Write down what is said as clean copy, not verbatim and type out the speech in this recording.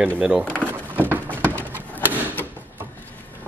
In the middle.